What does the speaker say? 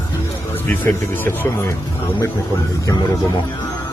З бійцем 57-ї, кулеметником, яким ми робимо.